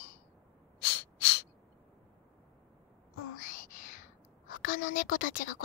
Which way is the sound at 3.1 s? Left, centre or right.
Left.